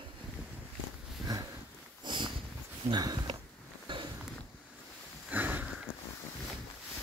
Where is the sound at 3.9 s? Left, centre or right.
Right.